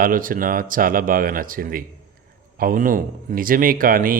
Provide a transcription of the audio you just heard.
ఆలోచన చాలా బాగా నచ్చింది. అవును, నిజమే, కానీ.